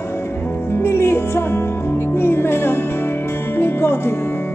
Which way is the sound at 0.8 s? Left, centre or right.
Left.